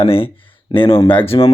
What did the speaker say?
కానీ నేను మ్యాక్సిమం.